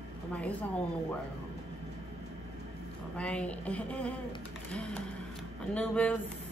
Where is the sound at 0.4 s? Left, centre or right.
Centre.